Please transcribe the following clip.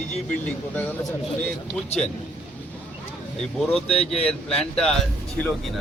DG building কোথায় গেল, উনি খুঁজছেন এই বোরোতে যে এর প্ল্যানটা ছিল কিনা।